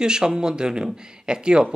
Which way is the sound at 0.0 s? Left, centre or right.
Centre.